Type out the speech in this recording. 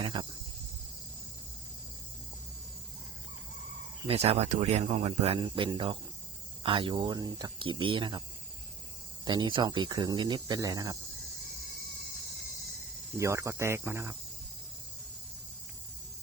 นะครับ ไม่ทราบว่าทุเรียนของเพื่อนๆเป็นดอก อายุสักกี่ปีนะครับ แต่นี้2 ปีครึ่งนิดๆเป็นเลยนะครับ ยอดก็แตกมานะครับ